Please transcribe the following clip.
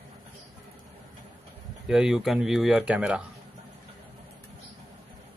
Here you can view your camera.